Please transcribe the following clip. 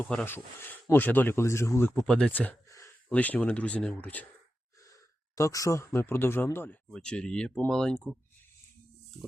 Хорошо. Може, ще далі колись жигулик попадеться. Лишні вони, друзі, не будуть. Так що ми продовжуємо далі. Вечеріє помаленьку.